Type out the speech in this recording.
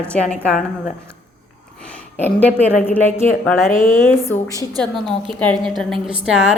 കാഴ്ചയാണ് ഈ കാണുന്നത്. എന്റെ പിറകിലേക്ക് വളരെ സൂക്ഷിച്ചൊന്ന് നോക്കിക്കഴിഞ്ഞിട്ടുണ്ടെങ്കിൽ സ്റ്റാർ.